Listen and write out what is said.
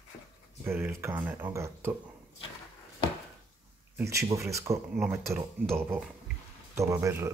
Per il cane o gatto. Il cibo fresco lo metterò dopo aver